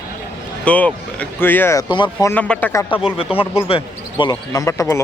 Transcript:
তো ইয়ে, তোমার ফোন নাম্বারটা কারটা বলবে? তোমার বলবে, বলো নাম্বারটা বলো।